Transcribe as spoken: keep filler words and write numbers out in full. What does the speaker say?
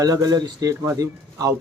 અલગ અલગ સ્ટેટમાંથી.